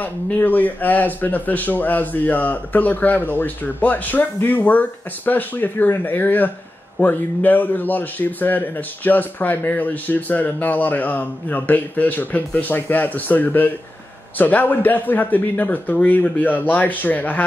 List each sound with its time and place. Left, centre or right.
0.0 s a man's voice: left